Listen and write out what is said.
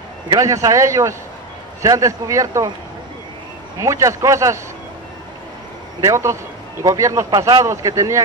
Gracias a ellos se han descubierto muchas cosas de otros gobiernos pasados que tenían.